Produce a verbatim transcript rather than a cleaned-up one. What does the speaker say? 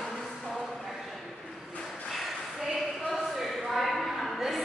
This whole connection from here. Stay closer, drive him on this.